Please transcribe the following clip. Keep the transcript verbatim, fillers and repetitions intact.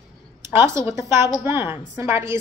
Also with the Five of Wands, somebody is